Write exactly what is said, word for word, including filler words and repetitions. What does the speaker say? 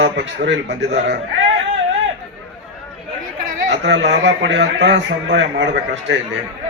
ಪಕ್ಷದವರು ಇಲ್ಲಿ ಬಂದಿದ್ದಾರೆ. ಅದರ ಲಾಭ ಪಡೆಯುವಂತ ಸಮುದಾಯ ಮಾಡ್ಬೇಕಷ್ಟೇ ಇಲ್ಲಿ.